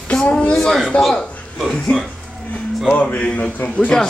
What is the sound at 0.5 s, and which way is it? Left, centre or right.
Speech, centre.